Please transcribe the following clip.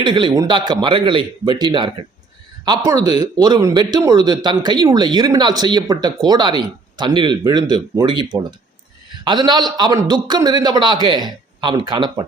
வீடுகளை உண்டாக்க மரங்களை வெட்டினார்கள். அப்பொழுது ஒருவன் வெட்டும் பொழுது தன் கையில் உள்ள இரும்பினால் செய்யப்பட்ட கோடாரி தண்ணீரில் விழுந்து மூழ்கி போனது. அதனால் அவன் துக்கம் நிறைந்தவனாக அவன் காணப்பட்டான்.